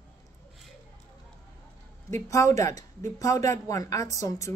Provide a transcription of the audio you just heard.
The powdered one, add some to